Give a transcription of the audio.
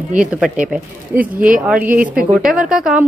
ये दुपट्टे पे इस ये और ये इस पे गोटे वर्क का काम।